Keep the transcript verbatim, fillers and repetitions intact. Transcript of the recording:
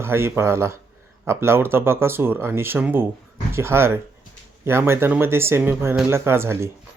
हाही पळाला. आपला आवडता बकासूर आणि शंभूची हार या मैदानामध्ये सेमीफायनलला का झाली?